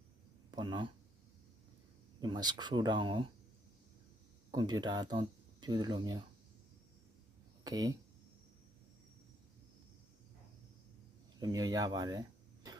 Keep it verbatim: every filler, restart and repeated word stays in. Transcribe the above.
ပေါ့နော်ဒီမှာ scroll down ကိုကွန်ပျူတာအသုံးပြုသလိုမျိုး okay လိုမျိုးရပါတယ်။